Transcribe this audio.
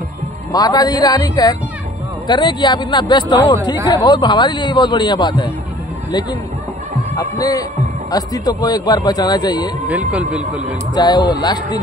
माता जी रानी करें कि आप इतना व्यस्त हो, ठीक है, बहुत हमारे लिए भी बहुत बढ़िया बात है, लेकिन अपने अस्तित्व को एक बार बचाना चाहिए। बिल्कुल बिल्कुल बिल्कुल, चाहे वो लास्ट दिन।